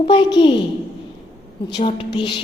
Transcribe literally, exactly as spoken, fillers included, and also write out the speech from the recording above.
উপায় কি? জট বেশি।